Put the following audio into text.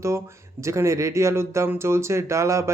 যেখানে রেডি আলুর দাম চলছে ডালা।